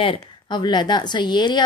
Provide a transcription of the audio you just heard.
அவ்வளோதான். So area.